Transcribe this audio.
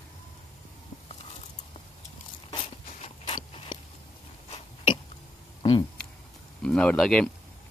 La verdad que